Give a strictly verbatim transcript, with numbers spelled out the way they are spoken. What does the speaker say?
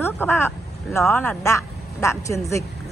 Nước các bác ạ, nó là đạm, đạm truyền dịch.